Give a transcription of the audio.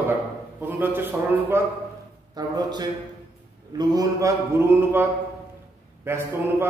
প্রথমটা হচ্ছে সরল অনুপাত, তারপর হচ্ছে লঘু অনুপাত, গুরু অনুপাত, ব্যস্ত অনুপাত।